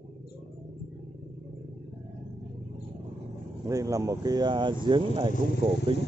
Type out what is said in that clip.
Đây là một cái giếng này cũng cổ kính.